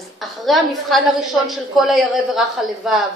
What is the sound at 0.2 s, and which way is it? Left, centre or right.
A woman's voice, centre.